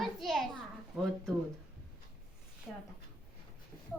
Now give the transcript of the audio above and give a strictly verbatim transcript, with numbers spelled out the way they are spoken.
Здесь. Вот тут. Що так?